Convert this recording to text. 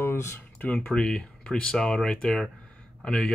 Doing pretty solid right there. I know you